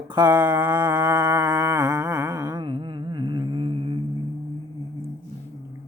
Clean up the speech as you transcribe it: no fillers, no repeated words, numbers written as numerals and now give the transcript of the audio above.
ข้าง